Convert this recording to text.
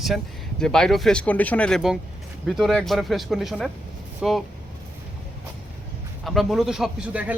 যে বাইরেও ফ্রেশ কন্ডিশনের এবং ভিতরে একবারে ফ্রেশ কন্ডিশনের। তো আমরা মূলত সব কিছু দেখাইলাম।